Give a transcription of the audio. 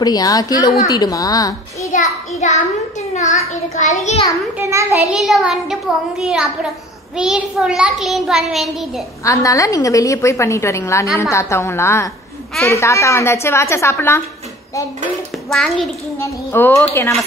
அப்படியா? கீழே ஊத்திடுமா? இது அமுத்துனா, இது கழுகி அமுத்துனா வெளியில வந்து பொங்கி, அப்புறம் வீடு ஃபுல்லா க்ளீன் பண்ண வேண்டியது. அதனால நீங்க வெளியே போய் பண்ணிட்டு வரீங்களா நீயும் தாத்தாவும்லாம்? சரி, தாத்தா வந்தாச்சு, வாச்சா சாப்பிடலாம். வாங்கிருக்கீங்க நீ. ஓகே, நம்ம.